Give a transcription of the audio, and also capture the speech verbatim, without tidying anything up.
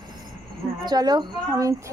চলো আমি।